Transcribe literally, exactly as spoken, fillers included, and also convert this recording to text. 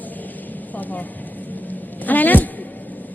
พอพอ อะไรนะ